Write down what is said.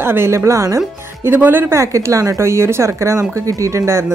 Available ആണ്. ഇതുപോലൊരു പാക്കറ്റിലാണ് കേട്ടോ ഈ ഒരു ശർക്കര നമുക്ക് കിട്ടിയിട്ടുണ്ടായിരുന്നത്.